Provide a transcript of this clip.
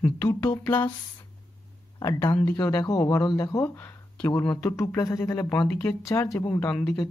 দুটো প্লাস, আর ডান দিকেও দেখো ওভারঅল দেখো কেবলমাত্র 2 প্লাস আছে, তাহলে বাঁ দিকের চার্জ এবং ডান দিকের।